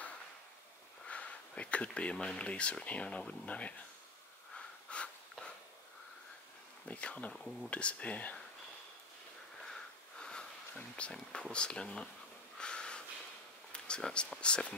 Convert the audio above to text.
There could be a Mona Lisa in here and I wouldn't know it. They kind of all disappear. And same porcelain, look. So that's like 7.